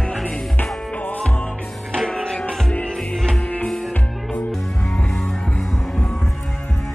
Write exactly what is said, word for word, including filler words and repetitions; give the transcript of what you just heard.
City. Oh, beautiful city.